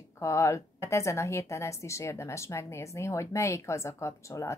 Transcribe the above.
Hát ezen a héten ezt is érdemes megnézni, hogy melyik az a kapcsolat.